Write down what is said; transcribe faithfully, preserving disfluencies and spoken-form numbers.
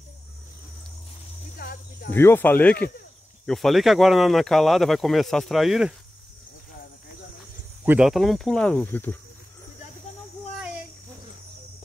Cuidado, cuidado. Viu? Eu falei que, eu falei que agora na, na calada vai começar as traíras. Cuidado pra ela não pular, Vitor. Cuidado pra não voar ele.